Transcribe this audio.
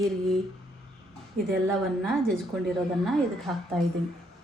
ಜೀರಿಗೆ ಇದೆಲ್ಲವನ್ನು ಜಜ್ಕೊಂಡಿರೋದನ್ನು ಇದಕ್ಕೆ ಹಾಕ್ತಾಯಿದ್ದೀನಿ.